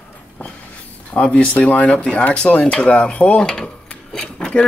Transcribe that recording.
Obviously line up the axle into that hole. Get